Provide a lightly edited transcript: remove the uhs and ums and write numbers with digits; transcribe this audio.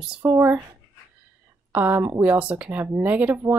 4. We also can have negative 1.